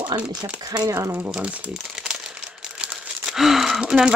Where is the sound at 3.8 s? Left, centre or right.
Centre.